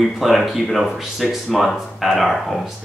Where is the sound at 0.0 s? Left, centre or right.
Centre.